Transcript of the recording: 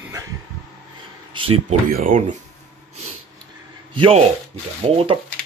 Sipulia on. Joo, mitä muuta?